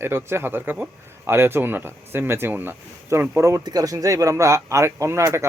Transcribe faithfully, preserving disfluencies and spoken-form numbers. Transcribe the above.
এটা হচ্ছে হাতার কাপড় আর এটা হচ্ছে ওড়নাটা, সেম ম্যাচিং ওড়না। চলুন পরবর্তী কালেকশন যাই। এবার আমরা আরেক অন্য একটা।